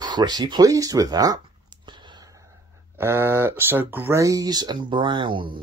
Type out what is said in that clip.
Pretty pleased with that. So greys and browns.